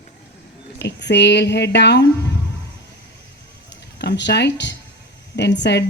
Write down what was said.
Exhale, head down. Come straight. Then side.